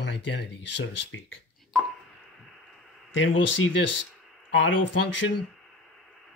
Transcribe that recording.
Identity, so to speak. Then we'll see this auto function.